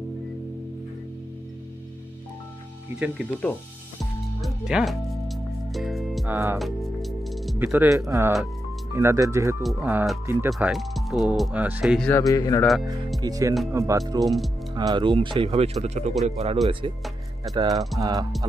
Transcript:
Kitchen কি দুটো? হ্যাঁ, ভিতরে এনাদের যেহেতু তিনটে ভাই, তো সেই হিসাবে এনারা kitchen, bathroom, room সেইভাবে ছোট ছোট করে করা রয়েছে। একটা।